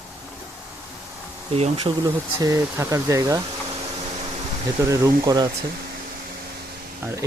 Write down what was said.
এই অংশগুলো হচ্ছে থাকার জায়গা, ভেতরে রুম করা আছে। আর।